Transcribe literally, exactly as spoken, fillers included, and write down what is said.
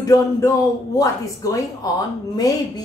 Don't know what is going on, maybe.